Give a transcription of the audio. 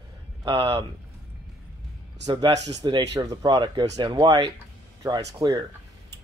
So that's just the nature of the product. Goes down white, dries clear.